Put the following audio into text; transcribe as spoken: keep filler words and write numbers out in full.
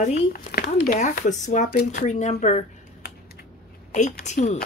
I'm back with swap entry number eighteen.